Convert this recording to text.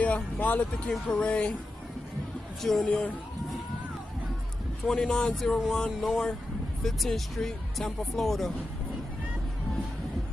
Martin Luther King Parade Jr., 2901 North 15th Street, Tampa, Florida.